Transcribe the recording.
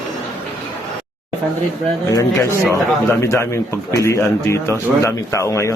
500, brother. Ayan guys, oh, ang dami-daming pagpilian dito. Ang daming tao ngayon.